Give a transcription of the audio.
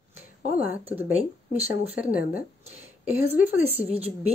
Olá, tudo bem? Me chamo Fernanda. Eu resolvi fazer esse vídeo bem